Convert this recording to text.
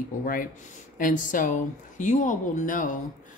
Right? And so you all will know.